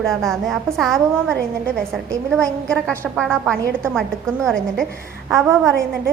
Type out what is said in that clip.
കൂടാണ്ടാന്ന്. അപ്പോൾ സാബുമോൻ പറയുന്നുണ്ട് വെസർ ടീമിൽ ഭയങ്കര കഷ്ടപ്പാടാ, പണിയെടുത്ത് മടുക്കുമെന്ന് പറയുന്നുണ്ട്. അപ്പോൾ പറയുന്നുണ്ട്.